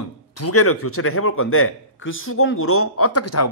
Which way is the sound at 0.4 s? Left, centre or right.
Left.